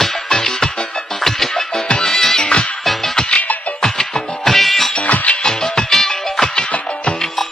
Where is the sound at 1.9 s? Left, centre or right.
Left.